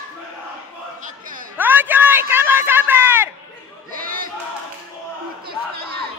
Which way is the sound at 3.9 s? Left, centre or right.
Right.